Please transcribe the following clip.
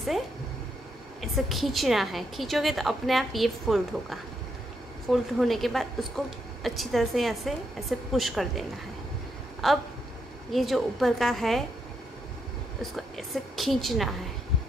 ऐसे ऐसे खींचना है। खींचोगे तो अपने आप ये फोल्ड होगा। फोल्ड होने के बाद उसको अच्छी तरह से ऐसे ऐसे पुश कर देना है। अब ये जो ऊपर का है उसको ऐसे खींचना है।